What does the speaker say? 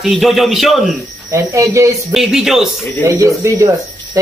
Si Jojo Mission and AJ's Videos. AJ's Videos.